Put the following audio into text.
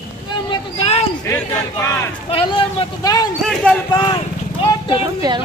मतदान फिर जलपान, पहले मतदान फिर जलपान।